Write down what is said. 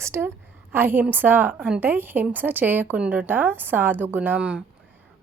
Next అహింస అంటే హింస చేయకుండుట సాధుగుణం.